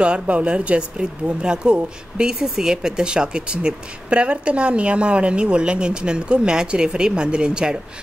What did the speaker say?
Star bowler Jasprit బుమ్రాకు BCCI పెద్ద shock ఇచ్చింది. ప్రవర్తన నియమావళిని ఉల్లంఘించినందుకు మ్యాచ్ రిఫరీ మందలించాడు.